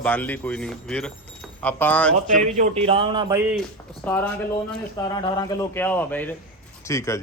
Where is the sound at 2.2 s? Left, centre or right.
Right.